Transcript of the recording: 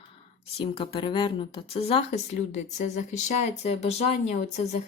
Сімка перевернута. Це захист, люди, це захищає, це бажання оце.